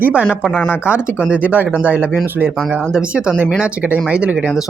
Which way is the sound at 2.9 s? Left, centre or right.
Centre.